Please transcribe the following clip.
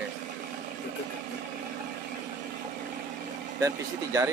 Dan pisi ti jari.